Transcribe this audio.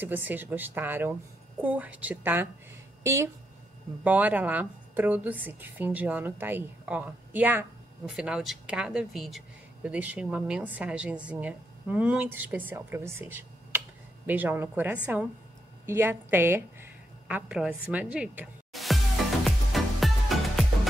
Se vocês gostaram, curte, tá? E bora lá produzir, que fim de ano tá aí, ó. E no final de cada vídeo, eu deixei uma mensagenzinha muito especial pra vocês. Beijão no coração e até a próxima dica.